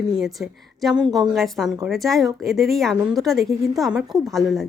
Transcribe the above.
নিয়েছে, যেমন গঙ্গায় স্নান করে। যাই হোক, এদের এই আনন্দটা দেখে কিন্তু আমার খুব ভালো লাগে।